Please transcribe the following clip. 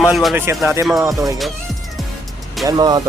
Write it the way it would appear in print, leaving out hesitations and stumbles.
Manual reset natin mga katornikers. Yan mga.